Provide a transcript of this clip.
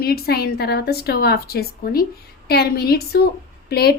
Minutes అయిన తర్వాత stove off చేసుకొని 10 మినిట్స్ ప్లేట్.